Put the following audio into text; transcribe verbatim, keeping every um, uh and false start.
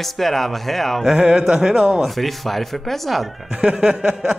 Esperava, real. É, eu também não, mano. Free Fire foi pesado, cara.